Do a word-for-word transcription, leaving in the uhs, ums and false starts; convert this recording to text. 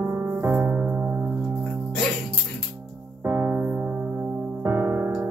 (no speech)